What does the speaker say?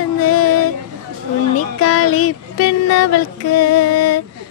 ഉണ്ണിക്കാളി പെണ്ണവൾക്ക്.